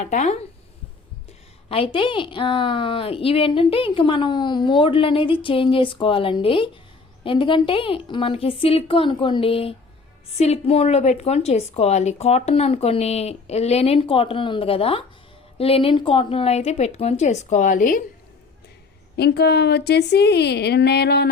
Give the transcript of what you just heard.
అయితే ఇవేంటంటే ఇంకా మనం మోడ్లు అనేది చేంజ్ చేసుకోవాలండి. ఎందుకంటే మనకి సిల్క్ అనుకోండి, సిల్క్ మోడ్లో పెట్టుకొని చేసుకోవాలి. కాటన్ అనుకోండి, లెనిన్ కాటన్ ఉంది కదా, లెనిన్ కాటన్లో అయితే పెట్టుకొని చేసుకోవాలి. ఇంకా వచ్చేసి నేల.